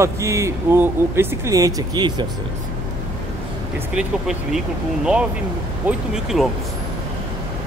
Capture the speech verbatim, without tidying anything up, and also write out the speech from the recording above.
Aqui, o, o, esse cliente aqui, senhoras e senhores, esse cliente comprou esse veículo com nove, oito mil quilômetros.